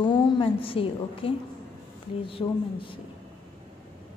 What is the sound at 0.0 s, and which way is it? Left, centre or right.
A woman's voice, left.